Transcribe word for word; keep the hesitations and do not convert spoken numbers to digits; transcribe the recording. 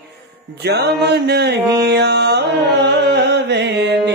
जम नहीं आवे।